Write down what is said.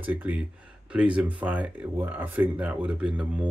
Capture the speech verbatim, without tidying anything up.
Pleasing fight. I think that would have been the more.